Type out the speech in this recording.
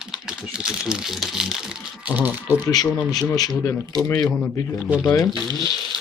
Это що починати годинника. Ага, то прийшов нам жіночий годинник, то ми його на бік відкладаємо.